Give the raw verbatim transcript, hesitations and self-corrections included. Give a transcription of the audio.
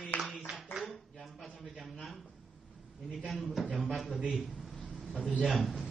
Sabtu jam empat sampai jam enam, ini kan jam empat lebih satu jam.